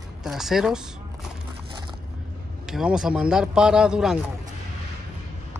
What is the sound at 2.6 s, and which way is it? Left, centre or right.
Speech, centre.